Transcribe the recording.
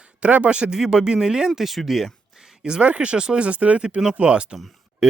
Треба ще дві бабіни ленти сюди. І зверху ще слой застелити пінопластом.